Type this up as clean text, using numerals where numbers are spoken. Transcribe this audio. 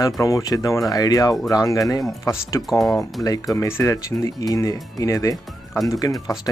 Promote చేద్దామనే idea రాగానే first like message వచ్చింది ఈయనదే. అందుకే నేను ఫస్ట్.